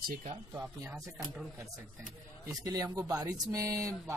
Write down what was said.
का, तो आप यहाँ से कंट्रोल कर सकते हैं। इसके लिए हमको बारिश में।